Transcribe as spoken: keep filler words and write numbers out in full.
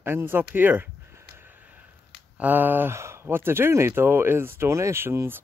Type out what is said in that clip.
ends up here. Uh, what they do need though is donations.